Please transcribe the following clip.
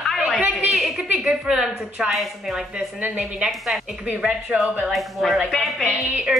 It could be good for them to try something like this, and then maybe next time it could be retro, but like more like upbeat or